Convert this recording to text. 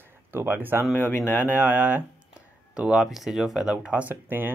तो पाकिस्तान में अभी नया नया आया है, तो आप इससे जो फ़ायदा उठा सकते हैं।